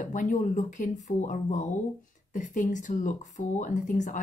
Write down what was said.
When you're looking for a role, the things to look for and the things that I